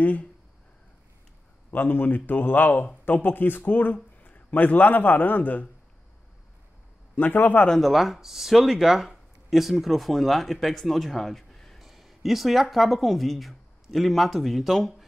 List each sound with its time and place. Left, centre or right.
0.0 s speech: left
1.7 s speech: left
7.2 s speech: left
7.8 s speech: centre